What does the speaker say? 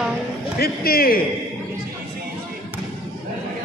50.